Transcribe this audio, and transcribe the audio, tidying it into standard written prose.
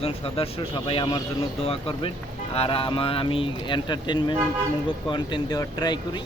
সদস্য, সবাই আমার জন্য দোয়া করবেন। আর আমি এন্টারটেনমেন্টমূলক কন্টেন্ট দেওয়ার ট্রাই করি।